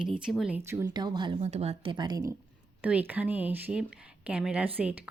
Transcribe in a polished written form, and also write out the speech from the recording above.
বেরিয়েছে বলে চুলটাও ভালো মতো বাঁধতে পারিনি। তো এখানে এসে ক্যামেরা সেট।